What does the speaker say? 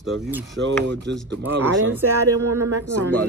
Stuff you sure just demolished. I didn't say I didn't want no macaroni.